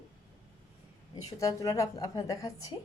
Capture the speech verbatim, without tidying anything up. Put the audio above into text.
এই সুতা তোলাটা আপনার দেখাচ্ছি।